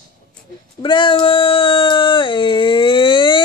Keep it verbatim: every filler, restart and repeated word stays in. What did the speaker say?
¡Bravo! ¡Eh!